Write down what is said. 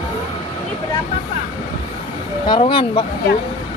Ini berapa, Pak? Karungan, Pak. Ya.